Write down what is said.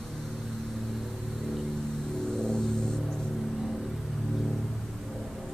(no speech)